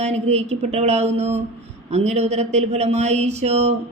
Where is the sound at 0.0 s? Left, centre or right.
Centre.